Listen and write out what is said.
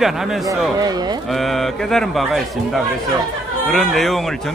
하면서 깨달은 바가 있습니다. 그래서 그런 내용을.